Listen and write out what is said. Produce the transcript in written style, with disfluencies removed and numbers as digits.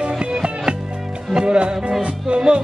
Lloramos como